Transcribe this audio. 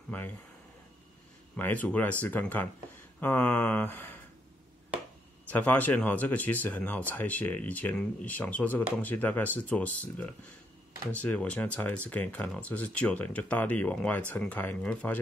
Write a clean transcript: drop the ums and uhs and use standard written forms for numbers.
买一组回来试看看啊，才发现哈，这个其实很好拆卸。以前想说这个东西大概是做死的，但是我现在拆一次给你看哦，这是旧的，你就大力往外撑开，你会发现。